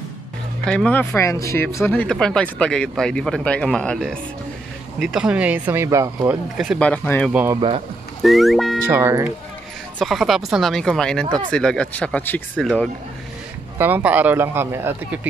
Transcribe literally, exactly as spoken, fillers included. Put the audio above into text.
Hi mga friendship. So nandito pa rin tayo sa Tagaytay. Di pa rin tayo umaalis. Dito kami ngayon sa may bakod kasi balak namin bumaba. Char. So kakatapos na namin kumain ng tapsilog at saka chicksilog. Tamang paaraw lang kami at.